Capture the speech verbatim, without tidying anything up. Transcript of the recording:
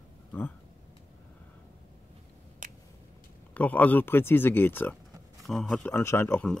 Ne? Doch, also präzise geht sie. Hat anscheinend auch einen